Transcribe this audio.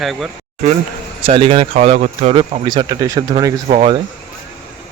একবার স্টুডেন্ট চাইলে এখানে খাওয়া দাওয়া করতে পারবে, পাপড়ি চাট টাট এইসব ধরনের কিছু পাওয়া যায়।